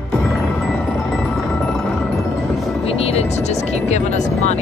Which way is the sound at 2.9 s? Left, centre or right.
Left.